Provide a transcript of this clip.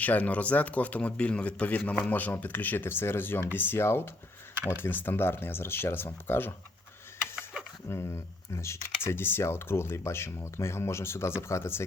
Звичайну розетку автомобільну. Відповідно, ми можемо підключити в цей розйом DC-out. От він стандартний, я зараз ще раз вам покажу. Значить, цей DC-out круглий, бачимо. От ми його можемо сюди запхати, цей.